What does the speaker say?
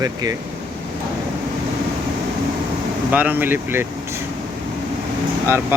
12 milli plate R.